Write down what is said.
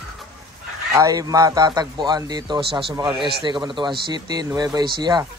Ay matatagpuan dito sa Sumacab Este, Cabanatuan City, Nueva Ecija.